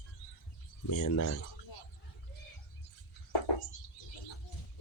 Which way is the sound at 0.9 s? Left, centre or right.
Left.